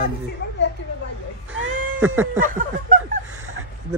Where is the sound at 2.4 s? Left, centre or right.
Right.